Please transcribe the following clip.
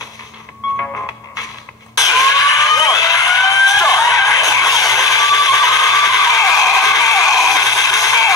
One, start.